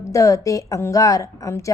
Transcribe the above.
ते अंगार आमच्या.